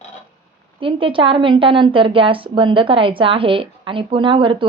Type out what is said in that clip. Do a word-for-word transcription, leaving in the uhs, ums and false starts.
तीन ते चार मिनटानंतर गॅस बंद करायचा आहे आणि पुन्हा वरतून.